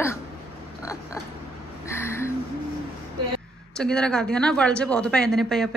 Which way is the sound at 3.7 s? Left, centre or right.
Centre.